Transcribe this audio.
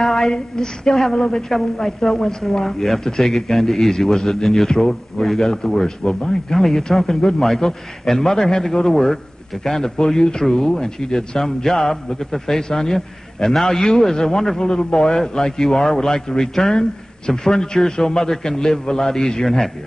I just still have a little bit of trouble with my throat once in a while. You have to take it kind of easy. Was it in your throat where you got it the worst? Well, by golly, you're talking good, Michael. And Mother had to go to work to kind of pull you through, and she did some job. Look at the face on you. And now you, as a wonderful little boy like you are, would like to return some furniture so Mother can live a lot easier and happier.